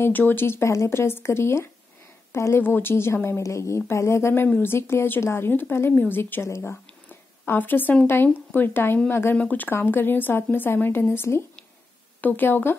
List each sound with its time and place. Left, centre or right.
0.0 s a woman's voice: left
6.6 s a sound: left
8.1 s a woman's voice: left